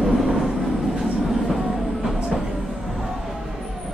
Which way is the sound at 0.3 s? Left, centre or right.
Centre.